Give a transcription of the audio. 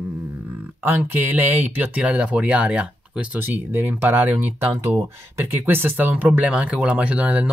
Anche lei più a tirare da fuori area. Questo sì, deve imparare ogni tanto, perché questo è stato un problema anche con la Macedonia del